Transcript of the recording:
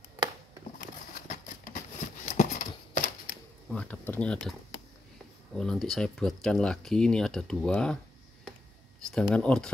Wah, adapternya ada. Oh, nanti saya buatkan lagi. Ini ada dua. Sedangkan order.